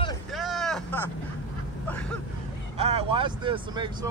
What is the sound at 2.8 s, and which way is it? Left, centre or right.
Vehicle, centre.